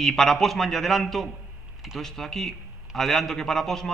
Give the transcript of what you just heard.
Y para Postman ya adelanto, quito esto de aquí, adelanto que para Postman.